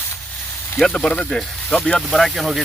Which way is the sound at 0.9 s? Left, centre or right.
Left.